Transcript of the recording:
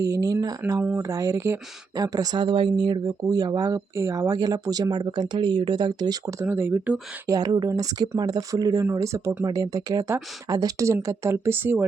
ಏನೇನು ನಾವು ರಾಯರಿಗೆ ಪ್ರಸಾದವಾಗಿ ನೀಡಬೇಕು, ಯಾವಾಗೆಲ್ಲ ಪೂಜೆ ಮಾಡ್ಬೇಕಂತೇಳಿ ಈ ವಿಡಿಯೋದಾಗ ತಿಳಿಸ್ಕೊಡ್ತಾನೆ. ದಯವಿಟ್ಟು ಯಾರು ವಿಡಿಯೋನ ಸ್ಕಿಪ್ ಮಾಡ್ದೆ ಫುಲ್ ವಿಡಿಯೋ ನೋಡಿ ಸಪೋರ್ಟ್ ಮಾಡಿ ಅಂತ ಕೇಳ್ತಾ, ಆದಷ್ಟು ಜನಕ್ಕೆ ತಲುಪಿಸಿ.